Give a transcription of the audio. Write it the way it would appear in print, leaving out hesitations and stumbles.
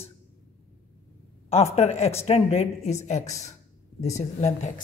After extended is x. This is length x.